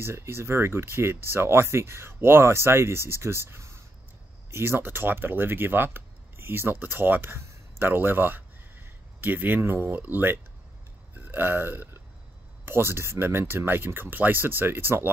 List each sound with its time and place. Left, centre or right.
0.0 s speech: right